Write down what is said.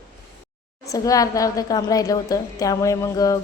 सगळं अर्धं अर्धं काम राहिलं होतं, त्यामुळे मग.